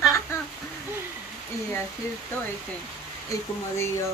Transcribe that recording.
Y así todo ese. Y como digo,